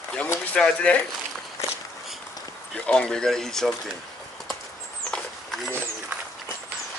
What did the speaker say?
You movie star today? You're hungry, you gotta eat something. You gotta eat.